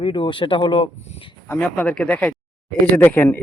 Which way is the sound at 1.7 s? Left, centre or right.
Centre.